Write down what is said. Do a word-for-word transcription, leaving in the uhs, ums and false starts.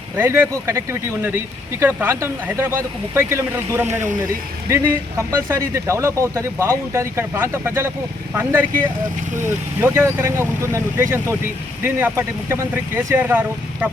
రైల్వేకు connectivity ఉన్నది. ఇక్కడ ప్రాంతం హైదరాబాద్కు ముప్పై కిలోమీటర్ల దూరంలోనే ఉన్నది. దీన్ని కంపల్సరీ ఇది డెవలప్ అవుతుంది, బాగుంటుంది, ఇక్కడ ప్రాంత ప్రజలకు అందరికీ ఆ, యోగ్యకరంగా ఉంటుందనే ఉద్దేశంతో దీన్ని అప్పటి ముఖ్యమంత్రి కేసీఆర్ గారు.